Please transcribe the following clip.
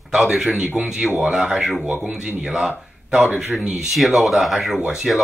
到底是你攻击我了，还是我攻击你了？到底是你泄露的，还是我泄露？